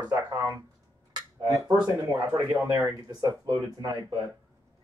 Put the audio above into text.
.com. First thing in the morning, I'll try to get on there and get this stuff loaded tonight, but.